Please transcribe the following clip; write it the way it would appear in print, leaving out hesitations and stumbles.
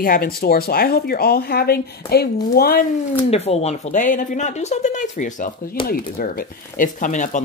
Have in store. So I hope you're all having a wonderful, wonderful day. And if you're not, do something nice for yourself because you know you deserve it. It's coming up on